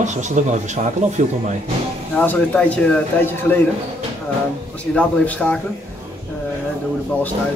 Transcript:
Was dat ook nog even schakelen of viel het wel mee? Ja, dat is alweer een tijdje geleden. Was inderdaad wel even schakelen. Hoe de bal stuit.